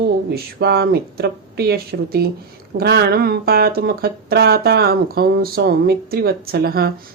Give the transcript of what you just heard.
विश्वामित्रप्रियश्रुति। घ्राणं पातु मखत्राता मुखं सौमित्रिवत्सलः।